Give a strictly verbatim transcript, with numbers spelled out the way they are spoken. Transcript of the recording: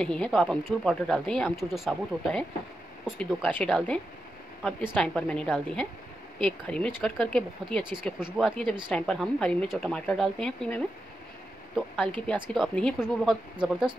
नहीं है तो आप अमचूर पाउडर डाल दें, या अमचूर जो साबुत होता है उसकी दो काशे डाल दें। अब इस टाइम पर मैंने डाल दी है एक हरी मिर्च कट करके, बहुत ही अच्छी इसकी खुशबू आती है जब इस टाइम पर हम हरी मिर्च और टमाटर डालते हैं कीमे में। तो आलू की प्याज की तो अपनी ही खुशबू बहुत ज़बरदस्त।